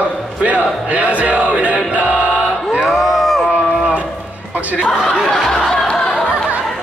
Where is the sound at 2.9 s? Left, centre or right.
Centre.